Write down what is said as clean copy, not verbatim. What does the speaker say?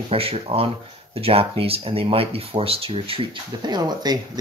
Pressure on the Japanese, and they might be forced to retreat, depending on what they